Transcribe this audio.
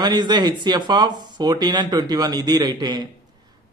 Is the HCF of 14 and 21, ఇది రైటే.